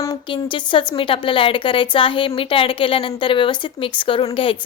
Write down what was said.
किंचितसंच मीठ आपल्याला ॲड करायचं आहे. मीठ ॲड केल्यानंतर व्यवस्थित मिक्स करून घ्यायचं.